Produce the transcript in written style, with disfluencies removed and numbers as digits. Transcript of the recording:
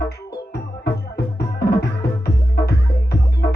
(no speech)